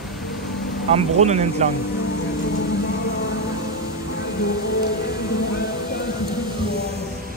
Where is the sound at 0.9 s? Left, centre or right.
Centre.